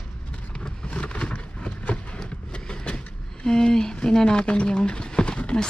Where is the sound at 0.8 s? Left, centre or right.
Left.